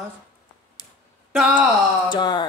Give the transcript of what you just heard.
Dark.